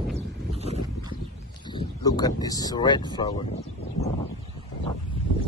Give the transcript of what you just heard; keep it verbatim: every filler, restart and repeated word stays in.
Look at this red flower.